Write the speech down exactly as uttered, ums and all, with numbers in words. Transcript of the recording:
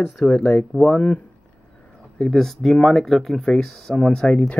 To it, like one, like this demonic looking face on one side. You